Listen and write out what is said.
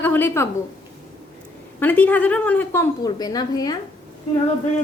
হলেই পাবো, মানে 3000-ও মনে হয় কম পড়বে না ভাইয়া? 3000 থেকে।